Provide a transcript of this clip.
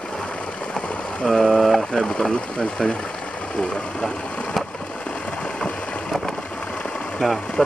Saya buka dulu lensanya. Tuh kan. Nah, kita